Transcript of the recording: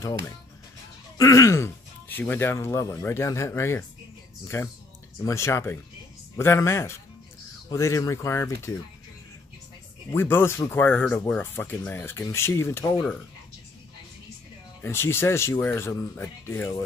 Told me. She went down to Loveland, right down right here, okay, and went shopping without a mask. Well, they didn't require me to. We both require her to wear a fucking mask, and she even told her. And she says she wears them, you know,